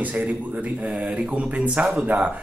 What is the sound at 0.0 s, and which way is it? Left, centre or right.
Speech, right.